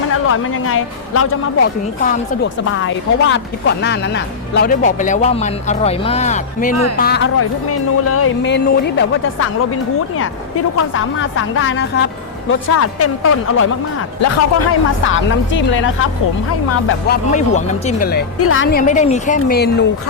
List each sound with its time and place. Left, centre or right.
0.3 s speech: left
10.9 s speech: left
17.1 s speech: centre